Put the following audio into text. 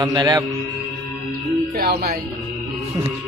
ทำได้แล้ว ไปเอาใหม่